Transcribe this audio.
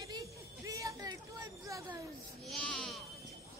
We are the twin brothers. Yeah.